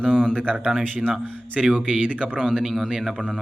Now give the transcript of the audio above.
வந்து கரெக்டான விஷயம் தான். சரி, ஓகே. இதுக்கப்புறம் வந்து நீங்கள் வந்து என்ன பண்ணணும்?